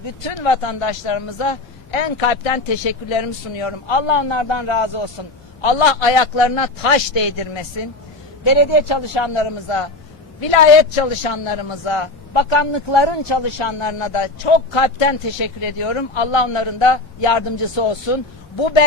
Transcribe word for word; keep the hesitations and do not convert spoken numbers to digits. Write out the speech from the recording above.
Bütün vatandaşlarımıza en kalpten teşekkürlerimi sunuyorum. Allah onlardan razı olsun. Allah ayaklarına taş değdirmesin. Belediye çalışanlarımıza, vilayet çalışanlarımıza, bakanlıkların çalışanlarına da çok kalpten teşekkür ediyorum. Allah onların da yardımcısı olsun. Bu